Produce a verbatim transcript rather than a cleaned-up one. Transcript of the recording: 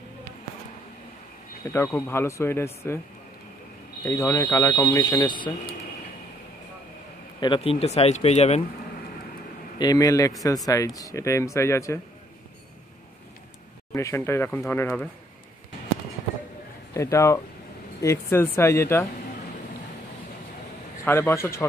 এটাও খুব ভালো সোয়েট এসছে, এই ধরনের কালার কম্বিনেশন এসছে। এটা তিনটে সাইজ পেয়ে যাবেন, M L XL size. এটা এম সাইজ আছে, কম্বিনেশনটা এরকম ধরনের হবে। এটা এক্সেল সাইজ, এটা সাড়ে পাঁচশো।